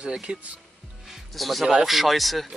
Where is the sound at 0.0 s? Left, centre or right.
Centre.